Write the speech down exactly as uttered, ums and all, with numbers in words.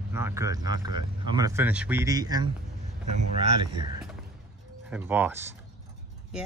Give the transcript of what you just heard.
Not good, not good. I'm gonna finish weed eating and we're out of here. Hey, boss.